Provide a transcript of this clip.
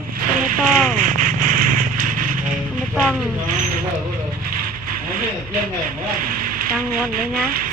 ก็ไม่ต้อง กังวลเลยนะ